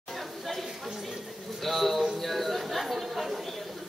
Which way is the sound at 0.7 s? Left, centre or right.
Centre.